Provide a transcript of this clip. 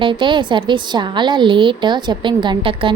అయితే సర్వీస్ చాలా లేట్, చెప్పింది గంటకు కానీ.